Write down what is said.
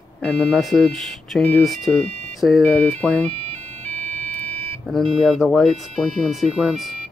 And the message changes to say that it's playing. And then we have the lights blinking in sequence.